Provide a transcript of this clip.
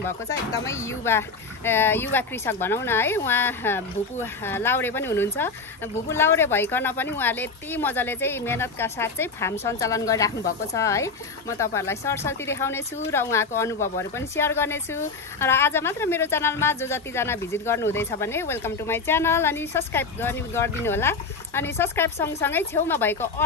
भएको छ। एकदमै युवा कृषक भनौँ न है। उहाँ भुपु लाउरे पनि हुनुहुन्छ। भुपु लाउरे भइकन पनि उहाँले यति मजाले चाहिँ मेहनतका साथ चाहिँ फार्म सञ्चालन गरिराख्नु भएको छ है। म तपाईँहरूलाई सरसर्ती देखाउने छु र उहाँको अनुभवहरू पनि सेयर गर्नेछु। र आज मात्र मेरो च्यानलमा जो जतिजना भिजिट गर्नुहुँदैछ भने welcome to my channel अनि सब्सक्राइब गरिदिनु होला। अनि सब्सक्राइब सँगसँगै छेउमा भएको।